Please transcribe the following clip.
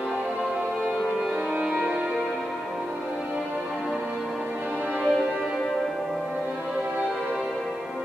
(no speech)